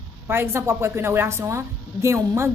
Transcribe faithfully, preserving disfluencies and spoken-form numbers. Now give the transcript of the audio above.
Pa egzanp, w ap wè ke nan relasyon an, gen yon mank.